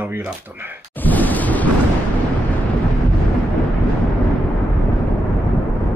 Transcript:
Av julafton.